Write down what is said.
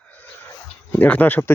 Як начебто.